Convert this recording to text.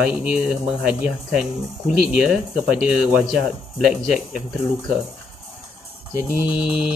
Baik dia menghadiahkan kulit dia kepada wajah Black Jack yang terluka. Jadi.